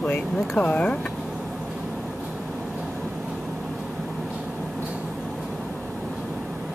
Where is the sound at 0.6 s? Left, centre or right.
Left.